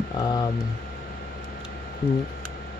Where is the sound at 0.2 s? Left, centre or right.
Centre.